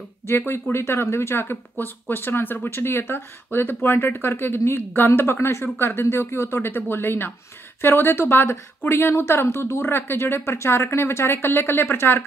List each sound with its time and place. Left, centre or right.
0.5 s a woman's voice: left